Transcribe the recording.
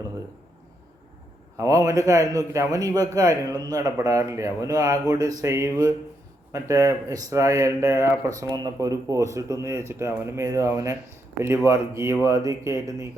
അവൻ അവന്റെ കാര്യം നോക്കിയിട്ട് അവൻ ഈ വക കാര്യങ്ങളൊന്നും ഇടപെടാറില്ല. അവനും ആകെ സേവ് മറ്റേ ഇസ്രായേലിന്റെ ആ പ്രശ്നം വന്നപ്പോൾ ഒരു പോസ്റ്റ് ഇട്ടെന്ന് ചോദിച്ചിട്ട് അവന് മേലെ അവനെ വലിയ വർഗീയവാദിയൊക്കെ ആയിട്ട് നീ.